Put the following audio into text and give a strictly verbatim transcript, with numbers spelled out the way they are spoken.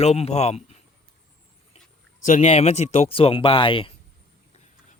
ลมพร้อม ส่วนใหญ่มันสิตกช่วงบ่าย